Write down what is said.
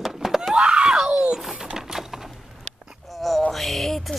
Wow! Oh, I hate this.